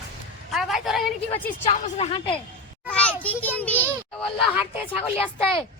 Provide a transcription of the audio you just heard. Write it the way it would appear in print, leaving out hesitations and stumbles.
আরে ভাই, তোরা এখানে কি করছিস? চ আমার সাথে হাটে। ভাই, কি কিনবি? বললো হাট থেকে ছাগল নিয়ে আসতে।